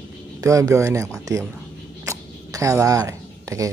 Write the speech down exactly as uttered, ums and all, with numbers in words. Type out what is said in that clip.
ပြောရင်ပြောရင်လည်းကွာသိရမလားခံစားရတယ်တကယ်။